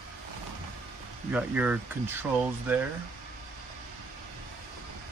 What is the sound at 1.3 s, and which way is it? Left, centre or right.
Speech, centre.